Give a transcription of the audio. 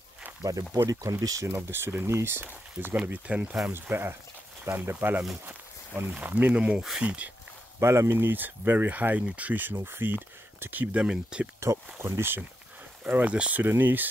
But the body condition of the Sudanese is going to be 10 times better than the Balami on minimal feed. Balami needs very high nutritional feed to keep them in tip-top condition. Whereas the Sudanese,